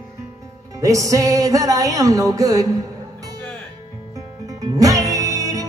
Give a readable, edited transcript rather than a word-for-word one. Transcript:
They say that I am no good. Night.